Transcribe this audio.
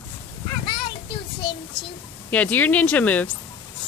I might do same too. Yeah, do your ninja moves.